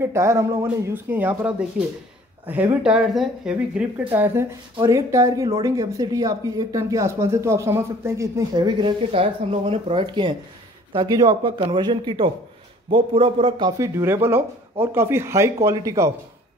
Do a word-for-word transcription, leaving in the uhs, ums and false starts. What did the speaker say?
Tyre हम लोगों ने यूज़ किए। यहाँ पर आप देखिए हेवी टायर्स हैं, हेवी ग्रिप के टायर्स हैं और एक टायर की लोडिंग कैपेसिटी आपकी एक टन के आसपास है। तो आप समझ सकते हैं कि इतनी हेवी ग्रेड के टायर्स हम लोगों ने प्रोवाइड किए हैं ताकि जो आपका कन्वर्जन किट हो वो पूरा पूरा काफ़ी ड्यूरेबल हो और काफ़ी हाई क्वालिटी का हो।